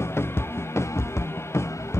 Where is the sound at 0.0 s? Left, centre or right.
Left.